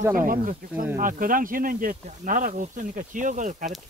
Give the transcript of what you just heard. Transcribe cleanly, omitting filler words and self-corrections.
아, 그 당시에는 이제 나라가 없으니까 지역을 가르쳐.